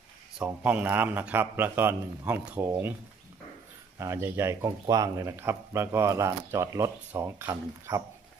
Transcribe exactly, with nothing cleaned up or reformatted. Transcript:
สองห้องน้ำนะครับ แล้วก็หนึ่งห้องโถง ใหญ่ๆกว้างๆเลยนะครับ แล้วก็ลานจอดรถสองคันครับ